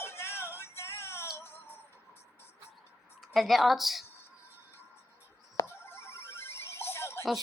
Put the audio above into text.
Hadi at.